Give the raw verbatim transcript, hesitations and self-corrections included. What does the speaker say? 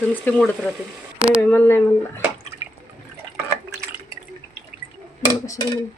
नुसते मोडत राहते. नाही बाई, मला नाही म्हणला. मला कशाला म्हणला?